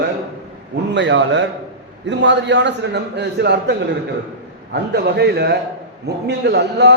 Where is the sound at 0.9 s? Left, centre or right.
Right.